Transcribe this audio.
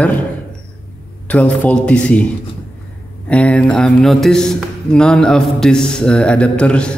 12 volt DC. And I've noticed none of these adapters